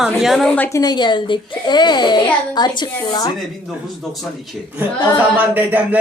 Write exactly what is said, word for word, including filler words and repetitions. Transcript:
Yanındakine geldik. Ee, açıkla. Sene bin dokuz yüz doksan iki. O zaman dedemler.